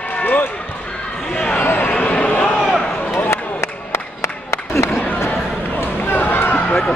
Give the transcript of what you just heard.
Lekker.